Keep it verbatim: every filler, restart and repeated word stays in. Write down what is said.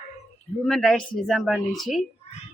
Human rights Nizamabad నుంచి.